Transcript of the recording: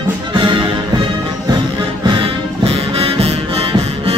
(no speech)